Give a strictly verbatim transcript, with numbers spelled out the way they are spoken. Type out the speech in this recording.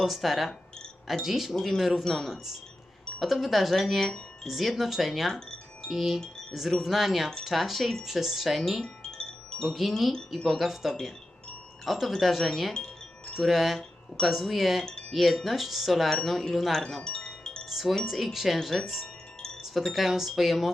Ostara, a dziś mówimy równonoc. Oto wydarzenie zjednoczenia i zrównania w czasie i w przestrzeni bogini i Boga w Tobie. Oto wydarzenie, które ukazuje jedność solarną i lunarną. Słońce i Księżyc spotykają swoje moce.